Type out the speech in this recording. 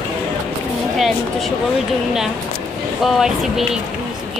Okay, I'm not sure what we're doing now. Oh, I see big.